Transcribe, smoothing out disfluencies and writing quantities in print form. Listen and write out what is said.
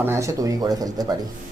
অনায়াসে তৈরি করে ফেলতে পারি।